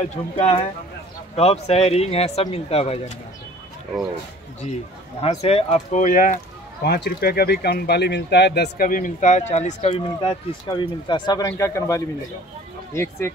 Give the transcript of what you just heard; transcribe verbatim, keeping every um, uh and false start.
झुमका है, टॉप्स है, रिंग है, सब मिलता है भाईजान यहाँ पे। ओ। जी, यहाँ से आपको यह पाँच रुपये का भी कनबाली मिलता है, दस का भी मिलता है, चालीस का भी मिलता है, तीस का भी मिलता है, सब रंग का कनबाली मिलेगा। एक से एक।